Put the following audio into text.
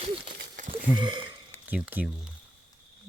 กิวกิว